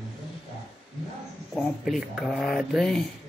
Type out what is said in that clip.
Complicado, hein?